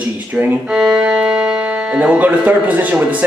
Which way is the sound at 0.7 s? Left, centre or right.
Centre.